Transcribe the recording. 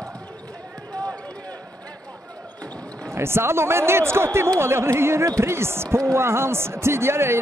Här är Salo med nytt skott i mål. Ja, det är ju en repris på hans tidigare i